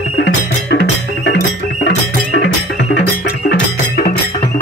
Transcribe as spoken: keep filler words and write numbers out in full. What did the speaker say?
(no speech)